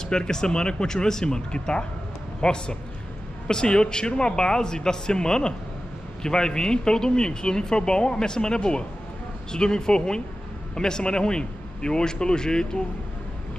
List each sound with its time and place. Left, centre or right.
0.0 s speech: centre